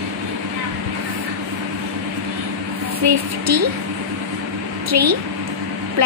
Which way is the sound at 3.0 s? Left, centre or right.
Right.